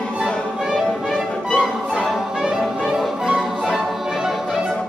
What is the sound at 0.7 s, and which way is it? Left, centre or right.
Music, centre.